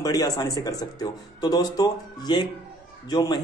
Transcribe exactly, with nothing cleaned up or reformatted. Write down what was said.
बड़ी आसानी से कर सकते हो। तो दोस्तों ये जो।